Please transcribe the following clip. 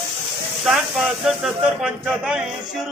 60, 65, 70, 75, 80.